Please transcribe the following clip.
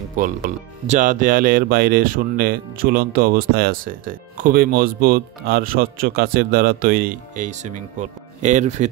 পুল, যা দেয়ালের বাইরে শূন্যে ঝুলন্ত অবস্থায় আছে। খুবই মজবুত আর স্বচ্ছ কাচের দ্বারা তৈরি এই সুইমিং পুল। এর।